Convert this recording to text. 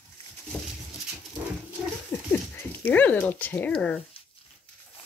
You're a little terror.